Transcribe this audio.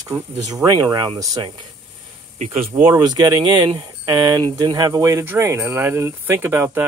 this ring around the sink because water was getting in and didn't have a way to drain. And I didn't think about that.